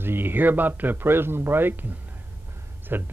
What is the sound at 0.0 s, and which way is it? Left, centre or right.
Speech, right.